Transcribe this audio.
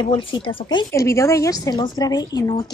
Bolsitas, ¿ok? El video de ayer se los grabé en otro.